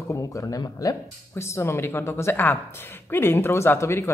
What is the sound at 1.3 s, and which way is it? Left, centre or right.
A woman's voice, left.